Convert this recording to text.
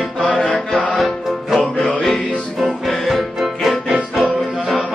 Para acá, no me oís, mujer, que te estoy llamando.